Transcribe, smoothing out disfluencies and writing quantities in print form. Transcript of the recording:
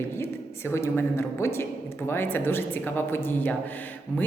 Привіт! Сьогодні у мене на роботі відбувається дуже цікава подія. Ми